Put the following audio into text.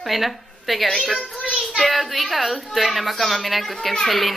Või noh, tegelikult peaaegu iga õhtu enne magama minekut käib selline.